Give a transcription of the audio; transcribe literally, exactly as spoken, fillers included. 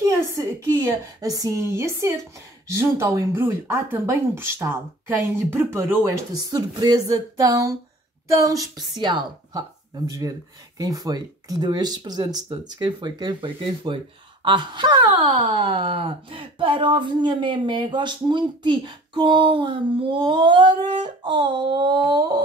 Que ia, que ia, assim ia ser. Junto ao embrulho há também um postal. Quem lhe preparou esta surpresa tão, tão especial? Ah, vamos ver quem foi que lhe deu estes presentes todos. Quem foi? Quem foi? Quem foi? Ahá! Para a ovelhinha Memé, gosto muito de ti. Com amor. Oh!